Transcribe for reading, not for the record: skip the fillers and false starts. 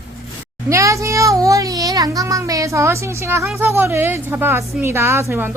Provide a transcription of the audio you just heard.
안녕하세요. 5월 2일 안강망배에서 싱싱한 황석어를 잡아왔습니다. 저희 완도.